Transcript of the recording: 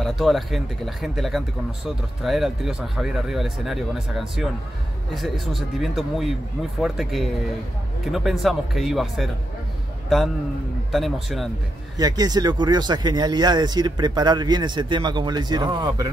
Para toda la gente, que la gente la cante con nosotros, traer al Trío San Javier arriba al escenario con esa canción, es un sentimiento muy, muy fuerte que no pensamos que iba a ser tan, tan emocionante. ¿Y a quién se le ocurrió esa genialidad de decir preparar bien ese tema como lo hicieron? No, pero